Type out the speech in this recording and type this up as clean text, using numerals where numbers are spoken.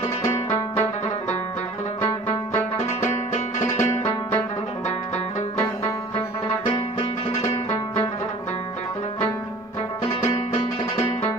(no speech)